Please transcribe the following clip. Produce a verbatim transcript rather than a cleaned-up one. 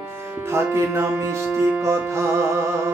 থাকে না মিষ্টি কথা।